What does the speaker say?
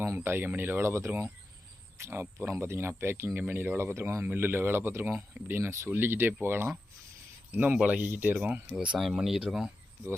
மிட்டாய் கம்பெனியில் வேலை பார்த்துருக்கோம். அப்புறம் பார்த்திங்கன்னா பேக்கிங் கம்பெனியில் வேலை பார்த்துருக்கோம், மில்லில் வேலை பார்த்துருக்கோம். இப்படின்னு சொல்லிக்கிட்டே போகலாம். இன்னும் பழகிக்கிட்டே இருக்கோம், விவசாயம் பண்ணிக்கிட்டு இருக்கோம்.